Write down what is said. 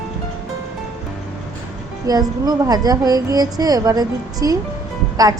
পেঁয়াজগুলো ভাজা হয়ে গিয়েছে, এবারে দিচ্ছি কাঁচা।